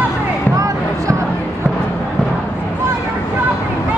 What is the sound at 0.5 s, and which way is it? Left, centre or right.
Basketball bounce, right.